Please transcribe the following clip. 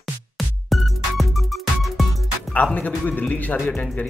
आपने कभी कोई दिल्ली की शादी अटेंड करी?